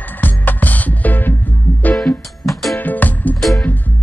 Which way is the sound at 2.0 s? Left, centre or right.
Centre.